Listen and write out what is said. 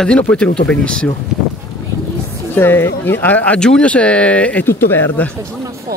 Giardino poi è tenuto benissimo. Cioè, a giugno è tutto verde.